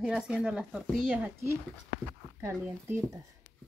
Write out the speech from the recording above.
Ir haciendo las tortillas aquí calientitas.